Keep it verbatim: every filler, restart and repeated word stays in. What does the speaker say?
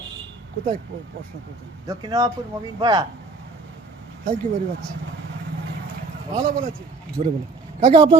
কোথায় প- পড়াশোনা করতেন? দক্ষিণ Nawabpur মমিনপাড়া। Thank you very much. ভালো বলেছে, জোরে বলো কাকা আপনার।